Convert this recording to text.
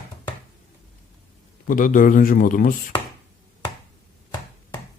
Bu da dördüncü modumuz.